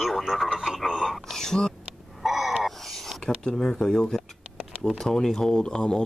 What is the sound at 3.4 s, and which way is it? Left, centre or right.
Speech, centre.